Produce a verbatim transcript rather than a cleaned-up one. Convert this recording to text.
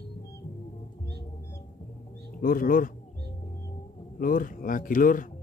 Lur, lur. Lur, lagi lur.